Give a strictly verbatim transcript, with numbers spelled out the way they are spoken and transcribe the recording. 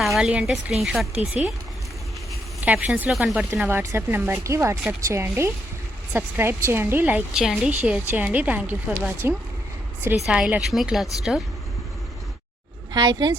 కావాలి అంటే screen shot తీసి క్యాప్షన్స్లో కనపడుతున్న వాట్సాప్ నెంబర్కి వాట్సాప్ చేయండి. సబ్స్క్రైబ్ చేయండి, లైక్ చేయండి, షేర్ చేయండి. Thank you for watching Shri Sai Lakshmi Cloth Store. Hi friends.